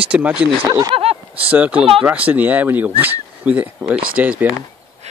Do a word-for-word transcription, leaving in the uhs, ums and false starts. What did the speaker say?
Just imagine this little circle of grass in the air when you go with it, where it stays behind.